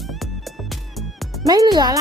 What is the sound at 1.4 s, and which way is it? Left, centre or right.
Speech, centre.